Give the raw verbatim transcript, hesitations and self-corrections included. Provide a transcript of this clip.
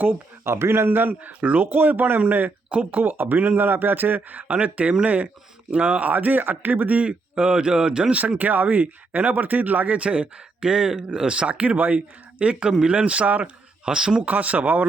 ખૂબ અભિનંદન. લોકોએ પણ એમને ખૂબ ખૂબ અભિનંદન આપ્યા છે અને તેમને અ, આજે આટલી બધી અ, જ- જનસંખ્યા આવી એના પરથી જ લાગે છે કે શાકિરભાઈ એક મિલનસાર, હસમુખા સ્વભાવ.